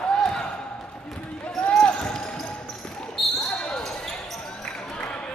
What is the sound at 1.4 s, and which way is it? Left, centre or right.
Basketball bounce, left.